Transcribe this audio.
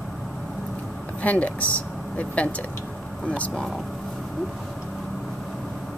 Appendix. They bent it on this model.